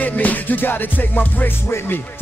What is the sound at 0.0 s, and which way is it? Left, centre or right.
Music, left.